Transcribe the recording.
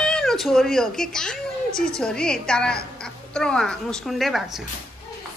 छोरी हो कि कान्छी छोरी, तर कत्रो मुस्कुन्डै भएको छ।